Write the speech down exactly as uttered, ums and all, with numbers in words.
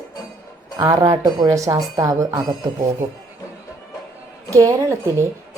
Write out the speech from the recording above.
ആറാട്ടുപുഴ ശാസ്താവ് അകത്തു പോകും. കേരളത്തിലെ.